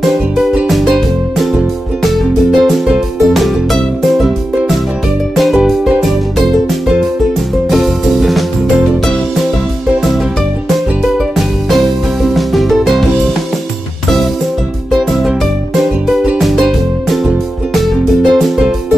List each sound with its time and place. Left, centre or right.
0.7 s music: centre
5.3 s music: centre
7.7 s music: centre
11.3 s music: centre
14.9 s music: centre